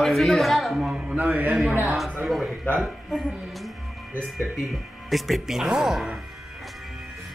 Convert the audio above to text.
Bebida, como una bebida de mi mamá. Es algo vegetal. Es pepino. ¿Es pepino?